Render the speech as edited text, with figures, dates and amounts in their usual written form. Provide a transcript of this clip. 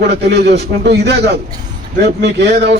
కూడా తెలియజేసుకుంటూ, ఇదే కాదు, రేపు మీకు ఏది.